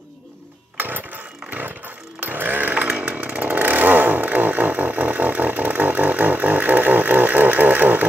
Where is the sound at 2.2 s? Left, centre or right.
Right.